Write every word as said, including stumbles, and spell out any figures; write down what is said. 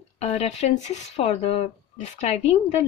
uh, references for the describing the